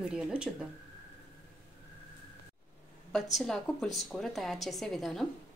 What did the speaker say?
వీడియోలో చూద్దాం. బచ్చలాకు పులుసు కూర తయారు చేసే విధానం.